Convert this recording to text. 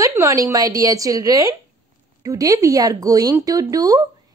Good morning, my dear children. Today we are going to do